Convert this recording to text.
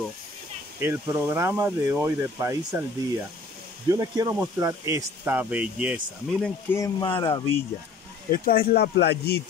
El programa de hoy de País al Día, yo les quiero mostrar esta belleza. Miren qué maravilla. Esta es la playita.